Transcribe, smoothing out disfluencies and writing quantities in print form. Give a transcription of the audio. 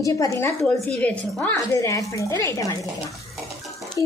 இஞ்சி பார்த்திங்கன்னா தோல் சீவி வச்சுருக்கோம். அது இதில் ஆட் பண்ணிவிட்டு லைட்டாக வதக்கிக்கலாம்.